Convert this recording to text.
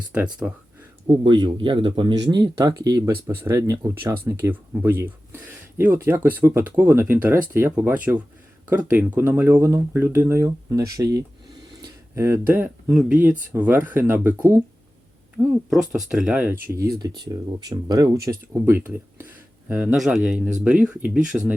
Мистецтвах у бою, як допоміжні, так і безпосередньо учасників боїв. І от якось випадково на Пінтересті я побачив картинку, намальовану людиною на шиї, де нубієць верхи на бику, ну, просто стріляє чи їздить, в общем, бере участь у битві. На жаль, я її не зберіг і більше знайти.